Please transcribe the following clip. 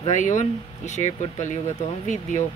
Dayon, i-share pod palihog ato ang video.